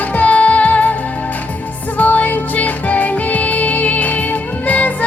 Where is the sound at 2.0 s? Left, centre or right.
Left.